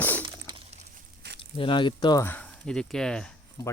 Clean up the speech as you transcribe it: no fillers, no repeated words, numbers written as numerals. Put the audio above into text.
ಏನಾಗಿತ್ತು ಇದಕ್ಕೆ.